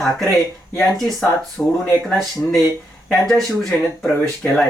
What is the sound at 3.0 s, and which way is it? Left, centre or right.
A woman's voice, centre.